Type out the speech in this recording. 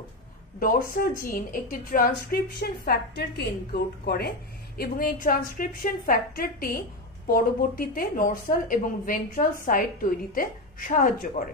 Dorsal জিন একটি transcription ফ্যাক্টরকে encode করে এবং এই ট্রান্সক্রিপশন ফ্যাক্টরটি পরবর্তীতে ডরসাল এবং ভেন্ট্রাল সাইড তৈরিতে সাহায্য করে।